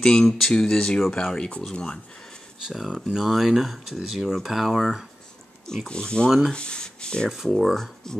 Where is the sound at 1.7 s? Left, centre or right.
Centre.